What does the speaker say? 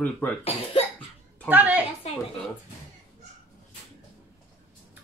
Rid of bread. Done it! Bread there.